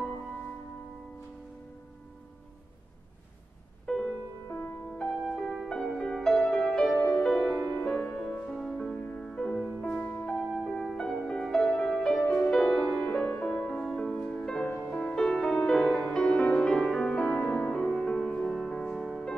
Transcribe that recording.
(no speech)